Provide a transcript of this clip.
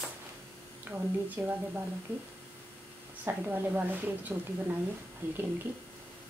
और नीचे वाले बालों की, साइड वाले बालों की एक चोटी बनाई है हल्की हल्की।